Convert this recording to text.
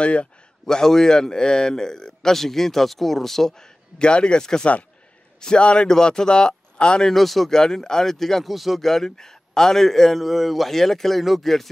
Waxa weeyaan qashinkii intaas ku ururso, gaadhiga iska saar, si aanay dhibaatadaa aanay noo soo gaadhin, aanay deegaanka u soo gaadhin, aanay waxyeelo kale inoo gaadhsiin.